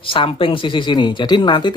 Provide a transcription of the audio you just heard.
samping sisi sini. Jadi nanti